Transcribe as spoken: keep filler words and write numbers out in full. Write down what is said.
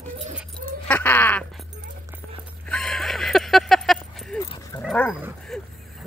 Ha ha.